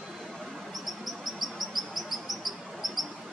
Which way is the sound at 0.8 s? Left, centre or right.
Centre.